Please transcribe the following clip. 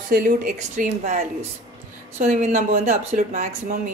Absolute extreme values. So நம்ம வந்து absolute maximum.